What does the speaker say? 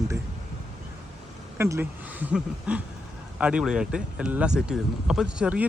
കണ്ടില്ലേ, അടിപൊളിയായിട്ട് എല്ലാം സെറ്റ് ചെയ്തിരുന്നു. അപ്പോൾ ഇത് ചെറിയ.